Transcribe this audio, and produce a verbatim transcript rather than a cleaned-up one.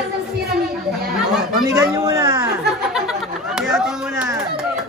Oh, pamigay niyo muna. Hati-hati muna.